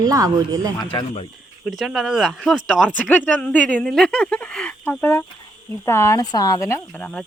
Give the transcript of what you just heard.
ആവോലി അല്ലേ? മാച്ചാന്നും പറയും. പിടിച്ചോണ്ട് വന്നതാ. ടോർച്ചൊക്കെ വെച്ചിട്ടൊന്നും തിരിയുന്നില്ല. അപ്പോൾ ഇതാണ് സാധനം. അപ്പം നമ്മൾ.